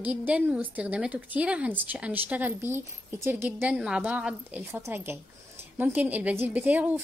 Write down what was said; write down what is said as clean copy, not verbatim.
جدا واستخداماته كتيرة، هنشتغل بيه كتير جدا مع بعض الفترة الجاية. ممكن البديل بتاعه.